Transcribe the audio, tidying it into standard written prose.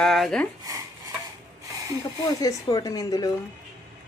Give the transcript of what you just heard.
బాగా ఇంకా పోసేసుకోవటం ఇందులో.